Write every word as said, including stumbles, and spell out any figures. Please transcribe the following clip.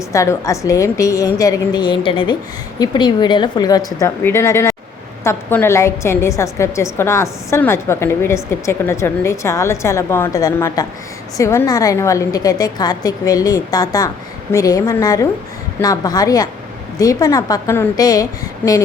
ఇస్తాడు. అసలు ఏంటి, ఏం జరిగింది, ఏంటనేది ఇప్పుడు ఈ వీడియోలో ఫుల్గా చూద్దాం. వీడియో తప్పకుండా లైక్ చేయండి, సబ్స్క్రైబ్ చేసుకోవడం అస్సలు మర్చిపోకండి. వీడియో స్కిప్ చేయకుండా చూడండి, చాలా చాలా బాగుంటుంది అనమాట. శివనారాయణ వాళ్ళ ఇంటికైతే కార్తీక్ వెళ్ళి, తాత మీరేమన్నారు, నా భార్య దీప నా పక్కన ఉంటే నేను